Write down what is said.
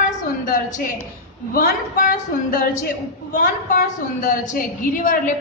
સુંદર છે, વન પણ સુંદર છે, ઉપવન પણ સુંદર છે. ગિરિવર એટલે